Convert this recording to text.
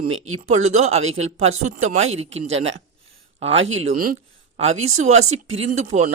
இப்பொழுதோ அவைகள் பரிசுத்தமாய் இருக்கின்றன. ஆகிலும் அவிசுவாசி பிரிந்து போன.